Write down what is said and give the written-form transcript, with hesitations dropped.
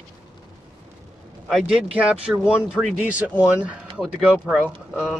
I did capture one pretty decent one with the GoPro.